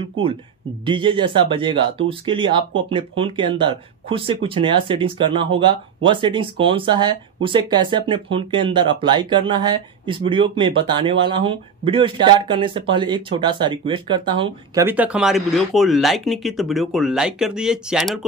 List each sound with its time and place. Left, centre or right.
0.8 s speech: centre